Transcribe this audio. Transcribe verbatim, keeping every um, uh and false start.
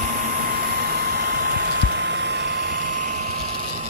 (no speech)